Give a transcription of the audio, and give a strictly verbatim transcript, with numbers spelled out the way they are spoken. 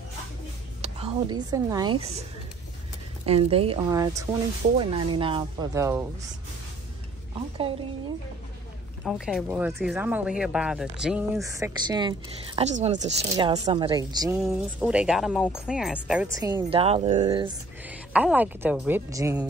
Oh, these are nice. And they are twenty-four ninety-nine for those. Okay, then. Okay, royalties. I'm over here by the jeans section. I just wanted to show y'all some of their jeans. Oh, they got them on clearance, thirteen dollars. I like the ripped jeans.